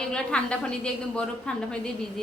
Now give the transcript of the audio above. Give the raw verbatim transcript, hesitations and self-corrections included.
এগুলো ঠান্ডা পানি দিয়ে, একদম বরফ ঠান্ডা পানি দিয়ে ভিজিয়ে।